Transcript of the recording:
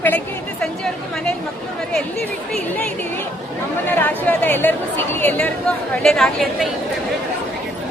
ಬೆಳಗ್ಗೆಯಿಂದ ಸಂಜೆವರೆಗೂ ಮನೇಲಿ ಮಕ್ಕಳು ಮರಿ ಎಲ್ಲಿ ಬಿಟ್ಟು ಇಲ್ಲೇ ಇದ್ದೀವಿ. ಅಮ್ಮನವರ ಆಶೀರ್ವಾದ ಎಲ್ಲರಿಗೂ ಸಿಗಲಿ, ಎಲ್ಲರಿಗೂ ಒಳ್ಳೇದಾಗಲಿ ಅಂತ ಈ.